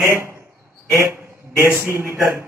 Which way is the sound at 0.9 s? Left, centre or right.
Right.